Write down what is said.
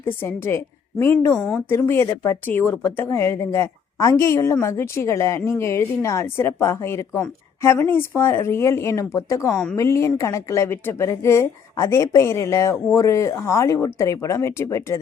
சென்று மீண்டும் திரும்பியதை பற்றி ஒரு புத்தகம் எழுதுங்க. அங்கேயுள்ள மகிழ்ச்சிகளை நீங்கள் எழுதினால் சிறப்பாக இருக்கும். Heaven is for real என்னும் புத்தகம் மில்லியன் கணக்கில் விற்ற பிறகு அதே பெயரில் ஒரு ஹாலிவுட் திரைப்படம் வெற்றி பெற்றது.